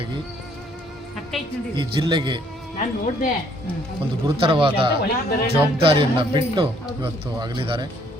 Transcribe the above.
ಈ ಜಿಲ್ಲೆಗೆ ಒಂದು ಗುರುತರವಾದ ಜವಾಬ್ದಾರಿಯನ್ನು ಬಿಟ್ಟು ಇವತ್ತು ಅಗಲಿದ್ದಾರೆ.